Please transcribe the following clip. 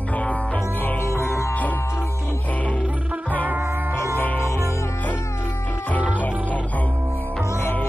Ho, ho, ho, ho, ho, ho, ho, ho, ho, ho, ho, ho, ho.